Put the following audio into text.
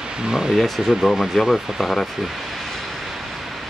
Но я сижу дома, делаю фотографии.